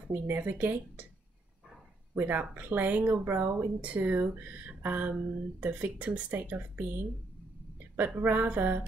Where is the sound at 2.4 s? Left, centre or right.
Right.